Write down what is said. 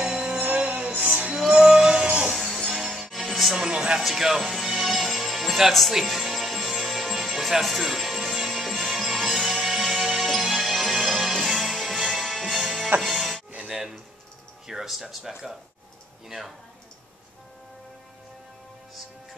Yes, go! Someone will have to go. Without sleep. Without food. And then Hero steps back up. You know.